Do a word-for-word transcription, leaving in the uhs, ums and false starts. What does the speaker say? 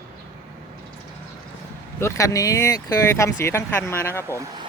รถคันนี้เคยทำสีทั้งคันมานะครับผม